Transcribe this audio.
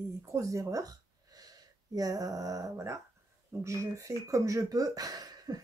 Grosses erreurs. Il y a, voilà. Donc je fais comme je peux.